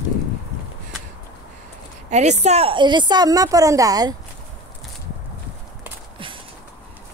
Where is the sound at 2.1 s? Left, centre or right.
Right.